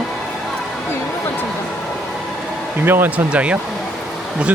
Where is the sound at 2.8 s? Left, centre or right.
Right.